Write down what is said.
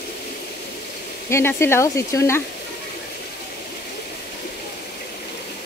Yan na sila oh, si Chuna.